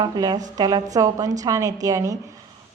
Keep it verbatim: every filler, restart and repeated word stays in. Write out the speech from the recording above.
टाकल्यास त्याला चव पण छान येते आणि.